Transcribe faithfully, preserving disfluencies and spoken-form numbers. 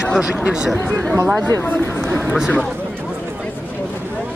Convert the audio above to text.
Прожить нельзя. Молодец. Спасибо.